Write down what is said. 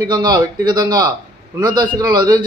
వ్యక్తిగతంగా ఉన్నత శిఖరాలు అధిరోహించ.